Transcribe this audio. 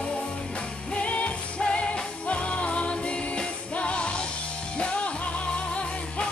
Mystery on this love. Your heart.